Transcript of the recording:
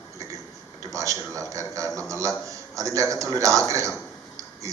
അല്ലെങ്കിൽ മറ്റു ഭാഷയിലുള്ള ആൾക്കാർ കാണണം എന്നുള്ള അതിന്റെ അകത്തുള്ളൊരു ആഗ്രഹം. ഈ